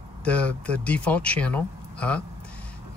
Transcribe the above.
The default channel up.